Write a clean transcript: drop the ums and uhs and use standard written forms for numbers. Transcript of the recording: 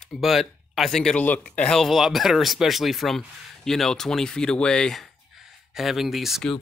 But I think it'll look a hell of a lot better, especially from, you know, 20 feet away, having these scoops.